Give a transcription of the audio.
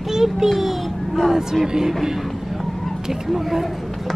Baby. Yeah, that's your baby. Okay, come on, bud.